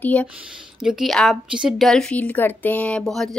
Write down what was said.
है, जो कि आप जिसे डल फील करते हैं, बहुत।